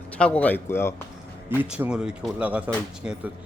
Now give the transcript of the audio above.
차고가 있고요. 2층으로 이렇게 올라가서 2층에 또.